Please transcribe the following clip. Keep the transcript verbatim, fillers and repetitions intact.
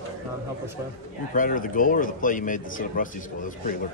um, help us win. You prouder of the goal or the play you made to set up Rusty's goal? That was pretty.